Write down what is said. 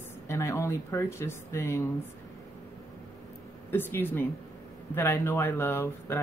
And I only purchase things, excuse me, that I know I love, that